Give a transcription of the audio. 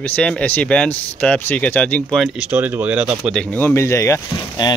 Same AC vents, type C का charging point, storage वगैरह तो आपको देखने को मिल जाएगा। एंड।